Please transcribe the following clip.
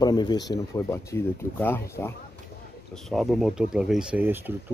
Para me ver se não foi batido aqui o carro, tá? Eu só abro o motor para ver isso aí, a estrutura.